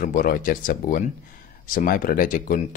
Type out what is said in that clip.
1974 សម័យព្រះតេជគុណ។